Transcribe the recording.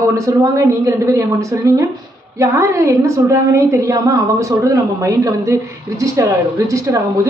ஒன்று சொல்லுவாங்க, நீங்கள் ரெண்டு பேரும் ஒன்று சொல்லுவீங்க. யார் என்ன சொல்கிறாங்கன்னே தெரியாமல் அவங்க சொல்கிறது நம்ம மைண்டில் வந்து ரிஜிஸ்டர் ஆகிடும். ரிஜிஸ்டர் ஆகும்போது.